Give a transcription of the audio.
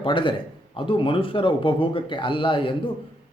ಪಡೆದರೆ ಅದು ಮನುಷ್ಯರ ಉಪಭೋಗಕ್ಕೆ ಅಲ್ಲ ಎಂದು.